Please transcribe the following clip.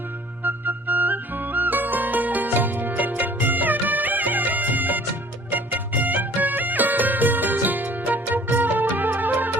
(no speech)